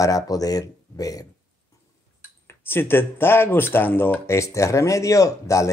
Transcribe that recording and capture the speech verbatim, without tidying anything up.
Para poder ver. Si te está gustando este remedio, dale.